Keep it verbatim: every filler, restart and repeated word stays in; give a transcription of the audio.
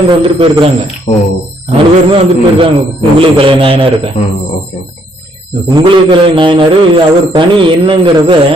அங்க வந்துட்டு போயிருக்கிறாங்க. ஓ. நாலு பேருமே வந்துட்டு போயிருக்காங்க குங்குலிய கலய நாயனாருக்கு. ம் ஓகே ஓகே. இந்த குங்குலிய கலய நாயனார் அவர் பணி என்னங்கிறத.